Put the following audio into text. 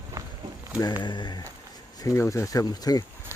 네, 생명사.